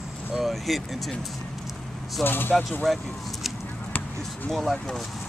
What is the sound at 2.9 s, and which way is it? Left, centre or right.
Speech, centre.